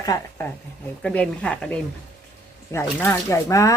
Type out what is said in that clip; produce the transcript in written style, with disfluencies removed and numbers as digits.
ค่ะกระเด็นค่ะกระเด็น ใหญ่มากใหญ่มาก